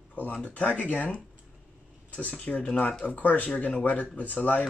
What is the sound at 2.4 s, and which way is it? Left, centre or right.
Speech, left.